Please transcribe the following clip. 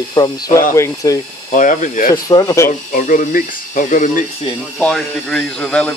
From swept wing to I haven't yet. Front wing. I've got to mix. I've got to mix in 5 degrees of elevation.